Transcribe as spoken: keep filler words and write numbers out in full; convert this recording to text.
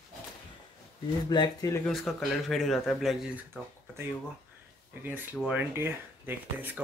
Jeans black थी लेकिन उसका कलर फेड हो जाता है ब्लैक जीन्स का, तो आपको पता ही होगा। लेकिन इसकी वारंटी है, देखते हैं इसका।